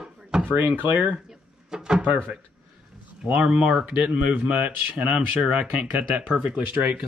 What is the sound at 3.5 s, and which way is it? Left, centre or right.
Speech, centre.